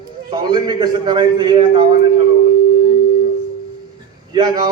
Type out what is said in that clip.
स्वावलंबी कसं करायचं हे या गावाने ठरवलं. या गावात.